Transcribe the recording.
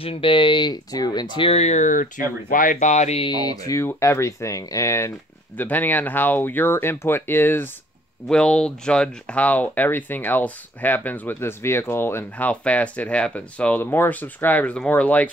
Engine bay to interior to everything. Wide body to everything. And depending on how your input is, will judge how everything else happens with this vehicle and how fast it happens. So the more subscribers, the more likes.